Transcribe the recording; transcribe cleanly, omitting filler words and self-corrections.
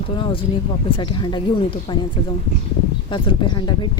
तो ना अजून एक वापरीसाठी हांडा घेऊन येतो पाण्याचा जाऊन. 5 रुपये हांडा भेटते.